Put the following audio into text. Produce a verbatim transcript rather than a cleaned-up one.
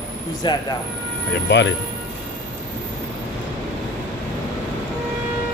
Who's that now? Your buddy.